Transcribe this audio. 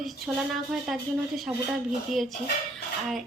ছোলা না হয় তার জন্য হচ্ছে সাবুটা ভিজিয়েছি। আর